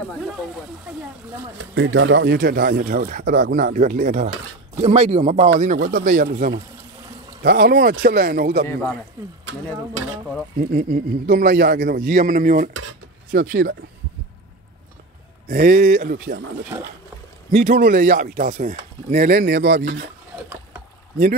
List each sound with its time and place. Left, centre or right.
2.0 s speech: right
10.7 s speech: right
15.4 s speech: right
17.5 s speech: right